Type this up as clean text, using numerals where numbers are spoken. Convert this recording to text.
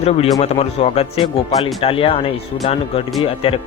મિત્રો, વિડીયોમાં તમારું સ્વાગત છે. ગોપાલ ઇટાલિયા અને ઈસુદાન ગઢવી અત્યારે.